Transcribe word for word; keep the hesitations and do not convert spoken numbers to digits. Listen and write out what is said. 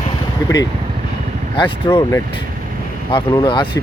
இப்படி ஆஸ்ட்ரோநெட் ஆகணும்னு ஆசை.